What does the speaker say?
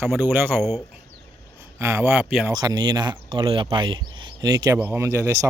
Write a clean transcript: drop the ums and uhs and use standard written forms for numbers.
เขามาดูแล้วเขา ว่าเปลี่ยนเอาคันนี้นะฮะก็เลยเอาไป ทีนี้แกบอกว่ามันจะได้ซ่อม